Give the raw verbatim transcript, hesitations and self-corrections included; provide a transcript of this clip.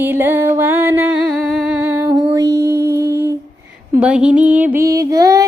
लवाना होई. बहिणी बिगर.